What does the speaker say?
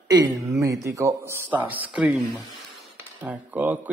Il mitico Starscream. Eccolo qui.